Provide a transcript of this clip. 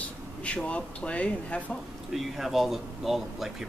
You show up, play, and have fun. You have all the like paper.